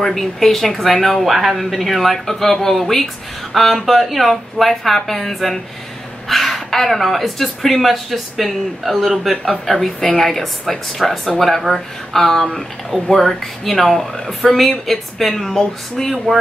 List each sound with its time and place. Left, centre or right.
0.0 s speech: centre